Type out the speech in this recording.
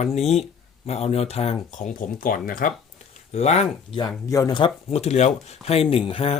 วันนี้มาเอาแนวทางของผมก่อนนะครับ ล่างอย่างเดียวนะครับงวดที่แล้วให้ 15